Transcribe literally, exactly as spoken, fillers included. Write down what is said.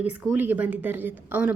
ಸ್ಕೂಲಿಗೆ ಬಂದಿದ್ದ ರಜತ್ ಅವನ.